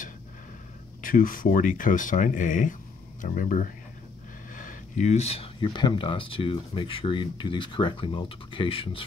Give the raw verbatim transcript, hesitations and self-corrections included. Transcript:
two forty cosine A. Now remember, use your PEMDAS to make sure you do these correctly, multiplications.